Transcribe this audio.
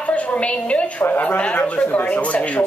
Remain neutral on matters regarding sexual.